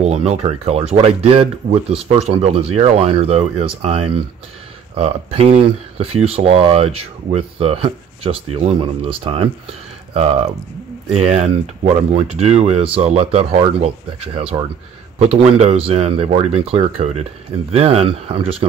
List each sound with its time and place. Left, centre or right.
0.0 s speech: right